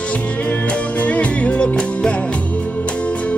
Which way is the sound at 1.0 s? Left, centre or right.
Left.